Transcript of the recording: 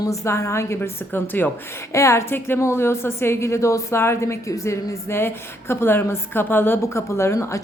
Herhangi bir sıkıntı yok. Eğer tekleme oluyorsa sevgili dostlar, demek ki üzerimizde kapılarımız kapalı. Bu kapıların